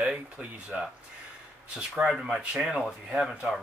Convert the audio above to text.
Please subscribe to my channel if you haven't already.